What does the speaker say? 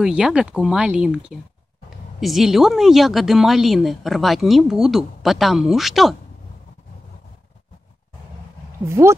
Ягодку малинки. Зеленые ягоды малины рвать не буду, потому что... Вот.